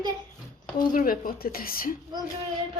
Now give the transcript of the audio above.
Bulgur ve patatesi. Bulgur.